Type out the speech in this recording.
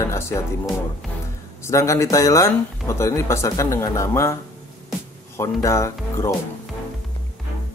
Asia Timur. Sedangkan di Thailand, motor ini dipasarkan dengan nama Honda Grom.